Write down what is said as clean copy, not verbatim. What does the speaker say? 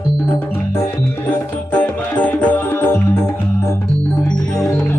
హల్లెలూయా స్తుతి మహిమ.